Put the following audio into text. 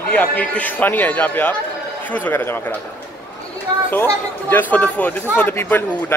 ये आपकी किशफानी है जहाँ पे आप शूज़ वगैरह जमा कराते हैं। So just for this is for the people who.